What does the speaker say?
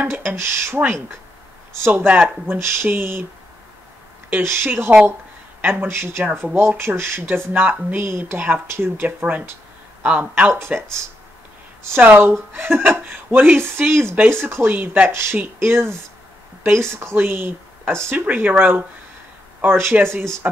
And shrink so that when she is She-Hulk and when she's Jennifer Walters, she does not need to have two different outfits. So when he sees basically that she is basically a superhero, or she has these